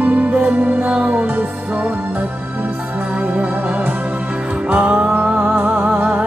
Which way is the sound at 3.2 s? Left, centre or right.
Right.